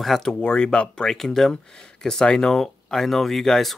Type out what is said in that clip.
Have to worry about breaking them, because I know of you guys.